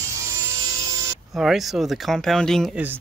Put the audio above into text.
Alright, so the compounding is